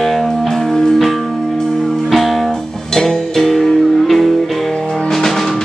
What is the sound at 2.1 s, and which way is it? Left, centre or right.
Music, centre.